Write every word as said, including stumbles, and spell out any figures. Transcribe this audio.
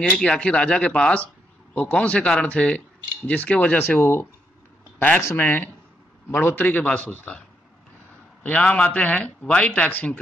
कि आखिर राजा के पास वो कौन से कारण थे जिसके वजह से वो टैक्स में बढ़ोतरी के बात सोचता है। तो यहाँ हम आते हैं, why tax.